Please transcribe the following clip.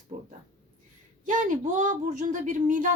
Burada. Yani Boğa burcunda bir milat.